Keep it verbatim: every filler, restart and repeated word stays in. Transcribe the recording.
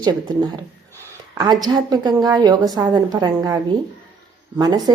చెబుతున్నారు. ఆధ్యాత్మికంగా, యోగ సాధన పరంగా అవి మనసే.